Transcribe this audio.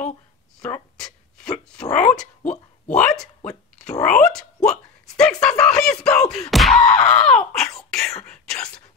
Throat? Throat? What? What? What? Throat? What? Sticks, that's not how you spell! Oh! I don't care. Just